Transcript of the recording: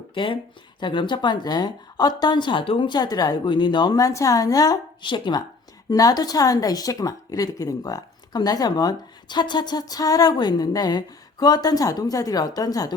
볼게. 자, 그럼 첫 번째. 어떤 자동차들 알고 있니? 너만 차하냐? 이 새끼마. 나도 차한다. 이 새끼마. 이렇게 된 거야. 그럼 다시 한번 차차차차라고 했는데 그 어떤 자동차들이 어떤 자동